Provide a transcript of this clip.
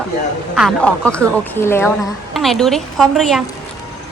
อ่านออกก็คือโอเคแล้วนะไหนดูดิ พร้อมหรือยัง